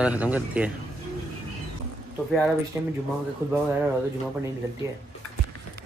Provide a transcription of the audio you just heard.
ख़त्म करती है। तो फिर यार अब इस टाइम में जुम्मा के खुतबा वगैरह रहा तो जुम्मा पर नहीं निकलती है।